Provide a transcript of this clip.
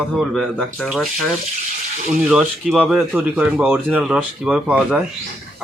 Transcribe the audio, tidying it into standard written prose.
কথা বলবে ডাক্তার ভাই সাহেব, উনি রস কিভাবে তৈরি করেন বা অরিজিনাল রস কিভাবে পাওয়া যায়।